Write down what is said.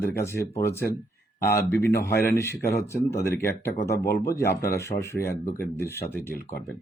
কাছে পড়েছেন, বিভিন্ন হয়রানির শিকার হচ্ছেন, তাদেরকে একটা কথা বলবো যে আপনারা সরাসরি অ্যাডভোকেটদের সাথে ডিল করবেন।